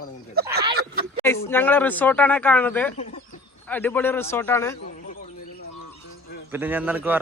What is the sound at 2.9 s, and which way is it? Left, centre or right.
Chicken, centre.